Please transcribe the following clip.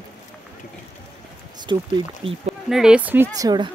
Stupid people. Rest নিচ্ছে ওরা।